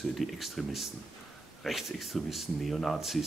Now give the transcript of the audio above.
Die Extremisten, Rechtsextremisten, Neonazis.